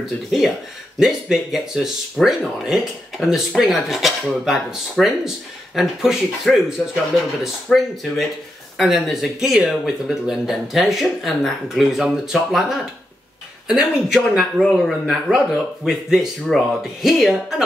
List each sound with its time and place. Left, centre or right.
0.9 s speech: centre
7.7 s speech: centre